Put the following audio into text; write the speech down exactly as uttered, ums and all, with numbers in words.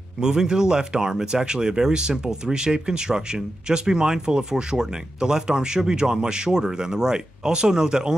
Moving to the left arm, it's actually a very simple three-shape construction. Just be mindful of foreshortening. The left arm should be drawn much shorter than the right. Also note that only